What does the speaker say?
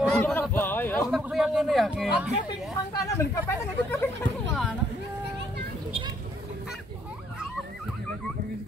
Yang ini ya, Kin. Mana?